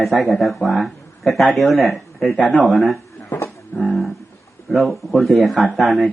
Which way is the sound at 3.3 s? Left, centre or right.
Left.